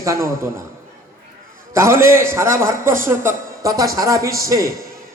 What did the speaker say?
শেখানো হতো না। তাহলে সারা ভারতবর্ষ তথা সারা বিশ্বে।